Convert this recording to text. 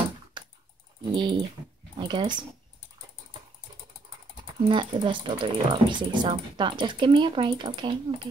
Yee, I guess. Not the best builder you'll ever see, so don't just give me a break, okay? Okay.